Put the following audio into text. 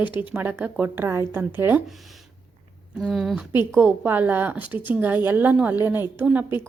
Stitch ಮಾಡೋಕೆ ಕೊಟ್ರೆ ಆಯ್ತು ಅಂಥೇಳಿ. ಪಿಕೋ, ಪಾಲ, ಸ್ಟಿಚಿಂಗ ಎಲ್ಲನೂ ಅಲ್ಲೇ ಇತ್ತು. ನಾ ಪಿಕೋ.